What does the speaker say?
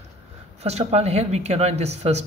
First of all, here we can write this first.